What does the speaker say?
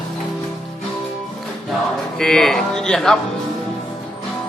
โอเค นี่เดียครับ